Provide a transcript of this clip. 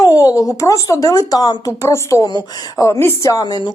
Геологу, просто дилетанту, простому містянину.